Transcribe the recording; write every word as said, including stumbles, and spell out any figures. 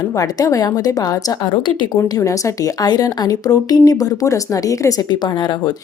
वाढत्या वयामध्ये बाळाचं आरोग्य टिकवून ठेवण्यासाठी आयरन आणि प्रोटीननी भरपूर असणारी एक रेसिपी पाहणार आहोत.